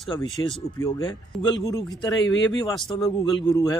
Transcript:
उसका विशेष उपयोग है। गूगल गुरु की तरह ये भी वास्तव में गूगल गुरु है।